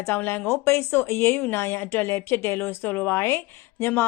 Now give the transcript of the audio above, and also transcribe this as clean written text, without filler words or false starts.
ကြောင်းလမ်းကိုပိတ်ဆို့အရေးယူနိုင်ရန်အတွက်လည်းဖြစ်တယ်လို့ဆိုလိုပါတယ်။မြန်မာ